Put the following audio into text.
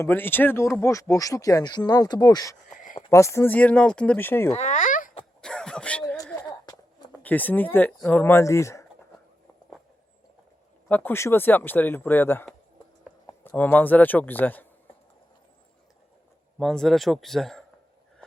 Böyle içeri doğru boş boşluk yani. Şunun altı boş. Bastığınız yerin altında bir şey yok. Kesinlikle normal değil. Bak kuş yuvası yapmışlar Elif buraya da. Ama manzara çok güzel. Manzara çok güzel.